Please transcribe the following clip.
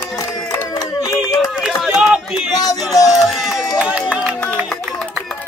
Gli Hobbit!